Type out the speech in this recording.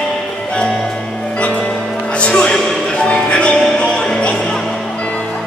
足を横に出して胸の運動を横振り。